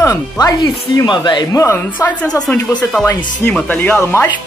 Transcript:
Mano, lá de cima, velho. Mano, só a sensação de você tá lá em cima, tá ligado? Mais